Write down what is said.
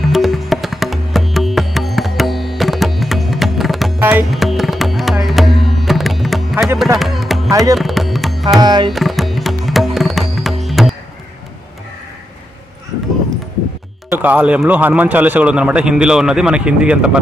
Hi hi చెప్పు బేటా, hi చెప్పు, hi. ఒక ఆలయంలో హనుమాన్ చాలీసా కూడా ఉందన్నమాట. హిందీలో ఉన్నది. మనకి హిందీ ఎంత.